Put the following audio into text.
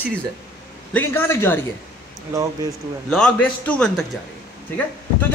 Series है, लेकिन कहाँ तक जा रही है? Log base 2n। Log base 2 1 तक जा रही है, ठीक है। तो।